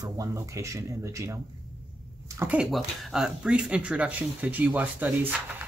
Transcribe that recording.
For one location in the genome. Okay, well, brief introduction to GWAS studies.